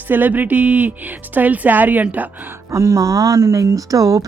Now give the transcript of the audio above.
Celebrity style sari అంట. అమ్మా, నిన్న ఇన్స్టా ఓపెన్.